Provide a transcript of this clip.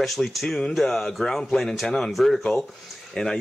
Specially tuned ground plane antenna on vertical, and I